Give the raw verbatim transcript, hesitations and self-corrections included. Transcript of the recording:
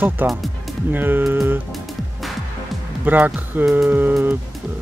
Brak.